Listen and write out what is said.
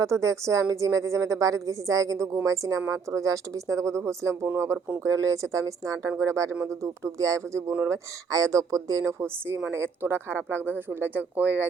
তো দেখছো আমি জিমাতে জিমাতে বাড়িতে গেছি, যাই কিন্তু ঘুমাইছি না, মাত্র জাস্ট বিছনাতে কোথাও হচ্ছিলাম, বোনু আবার ফোন করে লইয়াছে। তো আমি স্নান টান করে বাড়ির মধ্যে ধূপ টুপ দিয়ে আয় পড়ছি বোনের বাড়ি, আয়া দপ্পর দিয়ে এনে ফুসছি। মানে এতটা খারাপ লাগতেছে শরীরটা যে কয়।